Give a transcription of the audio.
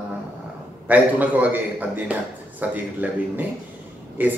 පැය 3ක වගේ අධ්‍යයනයක් සතියකට ලැබෙන්නේ. ඒ.